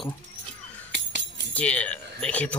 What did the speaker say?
ये देखिए तो।